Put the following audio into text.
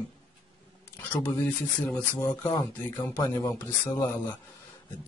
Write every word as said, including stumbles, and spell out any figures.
Чтобы верифицировать свой аккаунт, и компания вам присылала.